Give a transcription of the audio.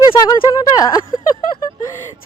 ছাগল ছানাটা।